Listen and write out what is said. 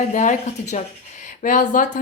Değer katacak veya zaten